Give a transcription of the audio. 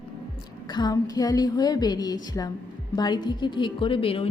খামখেয়ালি হয়ে বেরিয়েছিলাম, বাড়ি থেকে ঠিক করে বেরোই।